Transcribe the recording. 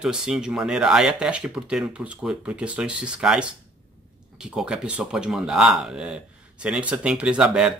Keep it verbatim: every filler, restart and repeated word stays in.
Assim, de maneira... Aí até acho que por, ter, por, por questões fiscais, que qualquer pessoa pode mandar, é, você nem precisa ter empresa aberta.